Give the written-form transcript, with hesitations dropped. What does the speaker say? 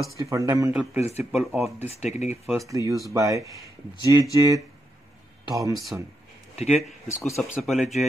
Fundamental principle of this technique firstly used by J.J. Thomson. ठीक है, इसको सबसे पहले जो है।